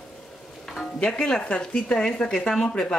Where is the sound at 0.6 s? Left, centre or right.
Centre.